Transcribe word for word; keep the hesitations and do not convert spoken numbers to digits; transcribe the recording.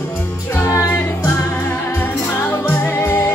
Trying to find my way.